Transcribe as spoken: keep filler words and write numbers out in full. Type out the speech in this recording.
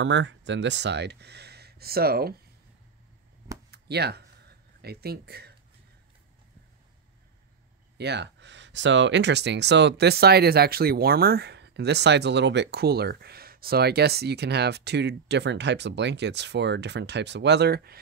Warmer than this side. So, yeah, I think, yeah. So interesting. So this side is actually warmer and this side's a little bit cooler. So I guess you can have two different types of blankets for different types of weather.